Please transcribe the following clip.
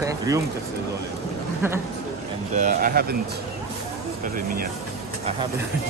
Рюмка с. And I haven't, скажи меня, I haven't.